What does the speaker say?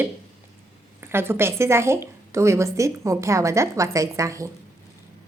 हा जो पॅसेज आहे तो व्यवस्थित मोठ्या आवाजात वाचायचा आहे.